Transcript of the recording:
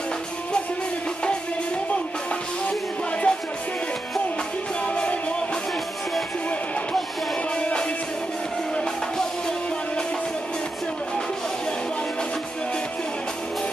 Especially if you can't, nigga, then move it. See the body, touch her, sing it, move it. You try to let it go and put your hips into it. Work that body like you slipped into it. Work that body like you slipped into it. Work that body like you slipped into it.